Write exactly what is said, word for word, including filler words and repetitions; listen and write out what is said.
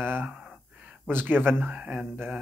Uh, was given, and uh,